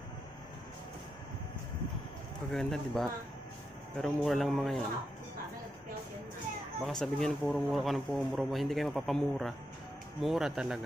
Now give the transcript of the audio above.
Maganda, di ba? Pero mura lang mga yan. Baka sabihin niyo puro mura ka ng puro mura, hindi kayo mapapamura. Mura talaga.